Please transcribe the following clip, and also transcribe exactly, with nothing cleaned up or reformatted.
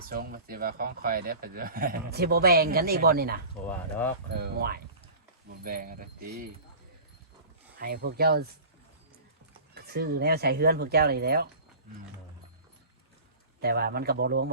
ส่งบ่สิว่าของข่อยได้อเพิ่นว่า สิบ่แบ่งกันอีกบ่นี่นะ บ่ว่าดอก เออ ห่วย บ่แบ่งกันดอกติ ให้พวกเจ้าซื้อแนวใส่เฮือนพวกเจ้านี่แล้ว อืม แต่ว่ามันก็บ่หลวง